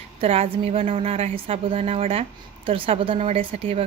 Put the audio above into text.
तर आज मी बनवणार आहे साबुदाणा वडा. तर साबुदाणा वड्यासाठी हे बघा.